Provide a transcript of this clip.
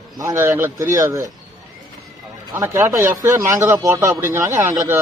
நாங்கள் எங்களுக்கு தெரியாது. ஆனால் கேட்டால் எஃப்ஐஆர் நாங்கள் தான் போட்டோம் அப்படிங்கிறாங்க. எங்களுக்கு.